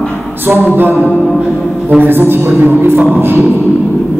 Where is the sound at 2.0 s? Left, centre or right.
Right.